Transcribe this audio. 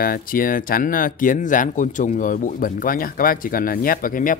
Chắn kiến, dán côn trùng rồi bụi bẩn các bác nhá. Các bác chỉ cần là nhét vào cái mép.